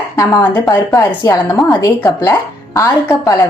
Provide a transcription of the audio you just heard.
நம்ம வந்து பருப்பு அரிசி அளந்தோமோ அதே கப்பில் 6 கப் அளவு.